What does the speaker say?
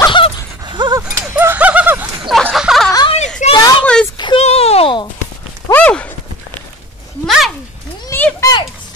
That was cool. Woo! Me first.